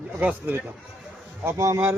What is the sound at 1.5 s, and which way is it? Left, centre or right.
Speech, right.